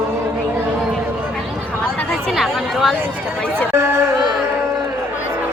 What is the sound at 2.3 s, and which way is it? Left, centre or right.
Chatter, centre.